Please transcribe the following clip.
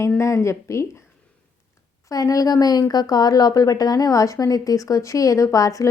అయిందా అని చెప్పి. ఫైనల్గా మేము ఇంకా కారు లోపల పెట్టగానే వాచ్మెన్ ఇది తీసుకొచ్చి ఏదో పార్సిల్.